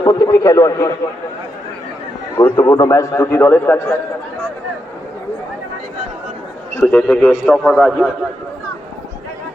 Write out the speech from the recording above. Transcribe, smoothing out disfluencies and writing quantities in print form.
প্রত্যেকটি খেলোয়াড়কে। গুরুত্বপূর্ণ ম্যাচ দুটি দলের কাছে। সুজয় থেকে স্টপার রাজীব।